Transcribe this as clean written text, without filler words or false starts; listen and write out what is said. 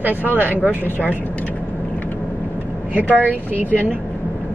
They sell that in grocery stores. Hickory seasoned.